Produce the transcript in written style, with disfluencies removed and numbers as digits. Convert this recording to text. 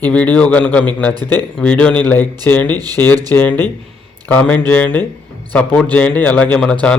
ఈ వీడియో కనుక మీకు నచ్చితే వీడియోని లైక్ చేయండి, షేర్ చేయండి, కామెంట్ చేయండి, సపోర్ట్ చేయండి. అలాగే మన ఛానల్.